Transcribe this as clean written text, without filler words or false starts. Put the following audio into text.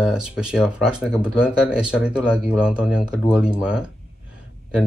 Special price. Nah, kebetulan kan Acer itu lagi ulang tahun yang ke-25 dan